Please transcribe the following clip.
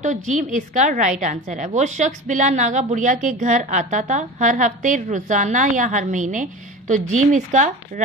तो जीम इसका right answer है। वो शख्स बिला नागा बुढ़िया के घर आता था, हर हफ्ते, रोजाना या हर महीने। तो जीम इसका।